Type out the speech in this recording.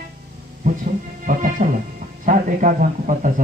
पूछो, पता चला? शायद एक आध हमको पता चला।